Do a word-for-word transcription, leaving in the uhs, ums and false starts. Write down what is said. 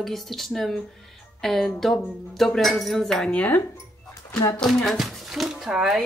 Logistycznym do, dobre rozwiązanie. Natomiast tutaj